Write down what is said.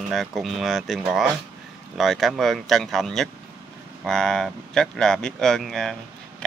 Cùng Tiền Võ lời cảm ơn chân thành nhất và rất là biết ơn.